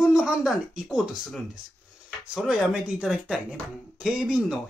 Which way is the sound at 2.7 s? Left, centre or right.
Right.